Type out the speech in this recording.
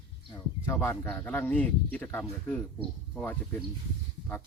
แล้วชาวบ้านก็กำลังมีกิจกรรมก็คือปลูกเพราะว่าจะเป็น ผัก